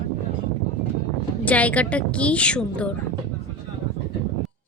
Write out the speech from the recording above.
জায়গাটা কি সুন্দর।